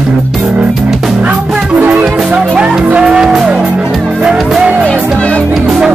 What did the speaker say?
On Wednesday it's so Thursday is gonna be so.